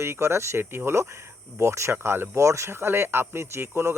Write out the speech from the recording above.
তৈরি করার, সেটি হলো বর্ষাকাল। বর্ষাকালে আপনি যে কোনো